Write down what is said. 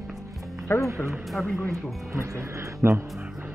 Are we going to Merced? No.